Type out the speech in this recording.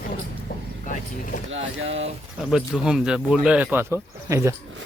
આ બધું સમજે, બોલે પાછો. એ જા.